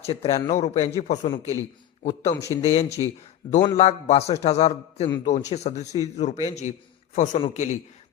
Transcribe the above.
793 रुपयांची फसवणूक केली. उत्तम शिंदे यांची 2,62,237 रुपयांची फसवणूक केली.